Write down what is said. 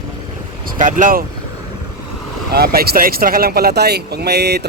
Sa kadlaw. Ah, pa extra extra ka lang pala, tay. Pag may